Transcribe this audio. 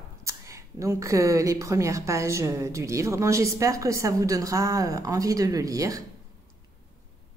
Donc les premières pages du livre. Bon, j'espère que ça vous donnera envie de le lire.